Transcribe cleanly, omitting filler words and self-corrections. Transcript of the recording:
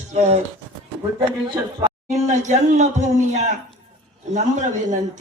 ಗುಡ್ಡದೇಶ ನಿನ್ನ ಜನ್ಮಭೂಮಿಯ ನಮ್ರ ವಿನಂತಿ.